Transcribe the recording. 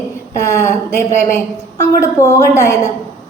ദേ പ്രേമേ, അങ്ങോട്ട് പോകണ്ട എന്ന്.